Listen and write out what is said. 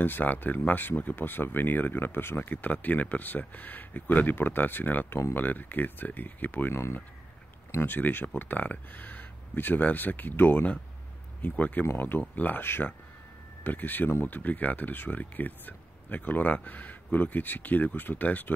Pensate, il massimo che possa avvenire di una persona che trattiene per sé è quella di portarsi nella tomba le ricchezze e che poi non si riesce a portare. Viceversa, chi dona in qualche modo lascia perché siano moltiplicate le sue ricchezze. Ecco, allora quello che ci chiede questo testo.